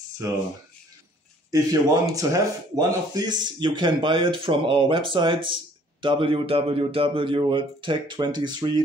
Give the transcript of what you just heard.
So if you want to have one of these, you can buy it from our website www.tech23.